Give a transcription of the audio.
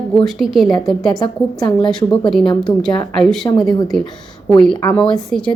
गोष्टी केल्या तर त्याचा खूप चांगला शुभ परिणाम तुमच्या आयुष्यामध्ये होईल. अमावस्येच्या.